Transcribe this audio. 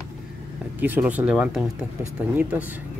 Aquí solo se levantan estas pestañitas.